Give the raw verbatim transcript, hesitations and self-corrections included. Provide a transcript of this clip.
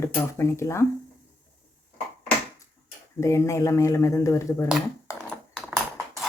அடுப்பு ஆஃப் பண்ணிக்கலாம். இந்த எண்ணெய் எல்லாம் மேலே மிதந்து வருது பாருங்கள்.